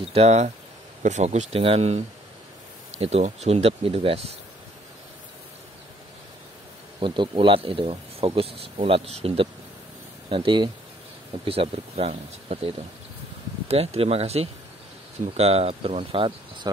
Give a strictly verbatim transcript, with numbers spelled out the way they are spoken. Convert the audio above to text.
Kita berfokus dengan itu sundep itu guys. Untuk ulat itu fokus ulat sundep, nanti bisa berkurang seperti itu. Oke, terima kasih, semoga bermanfaat.